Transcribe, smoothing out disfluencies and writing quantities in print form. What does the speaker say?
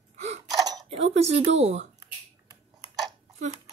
It opens the door.